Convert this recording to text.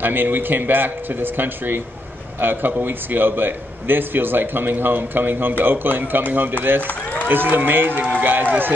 I mean, we came back to this country a couple weeks ago, but this feels like coming home to Oakland, coming home to this. This is amazing, you guys. This